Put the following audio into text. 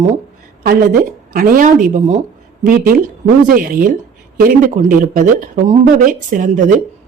அல்லது அணையா தீபமோ வீட்டில் பூஜை அறையில் எரிந்து கொண்டிருப்பது ரொம்பவே சிறந்தது.